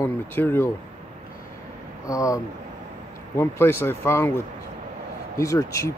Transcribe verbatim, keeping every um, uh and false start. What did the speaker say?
Material. Um, one place I found with these are cheap.